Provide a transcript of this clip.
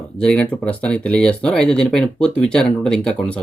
జరిగినట్లు ప్రస్తుతానికి తెలియజేస్తున్నారు. అయితే దీనిపైన పూర్తి విచారణ ఇంకా కొనసాగుతుంది.